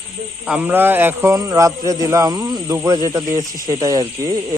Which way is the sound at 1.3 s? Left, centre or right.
Right.